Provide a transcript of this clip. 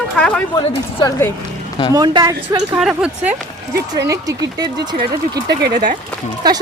খারাপ আমি বলে দিচ্ছি, চল দেখ। মনটা অ্যাকচুয়াল খারাপ হচ্ছে যে ট্রেনের টিকিটের যে ছেলেটা টিকিটটা কেটে দেয়, তার।